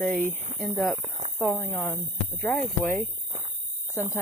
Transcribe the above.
They end up falling on a driveway. Sometimes.